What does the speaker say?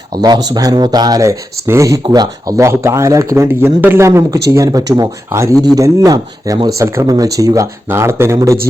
അള്ളാഹു സുബ്ഹാനഹു വ തആലയെ സ്നേഹിക്കുക. അള്ളാഹു തആലയ്ക്ക് വേണ്ടി എന്തെല്ലാം നമുക്ക് ചെയ്യാൻ പറ്റുമോ ആ രീതിയിലെല്ലാം നമ്മൾ സൽക്കർമ്മങ്ങൾ ചെയ്യുക. നാളത്തെ നമ്മുടെ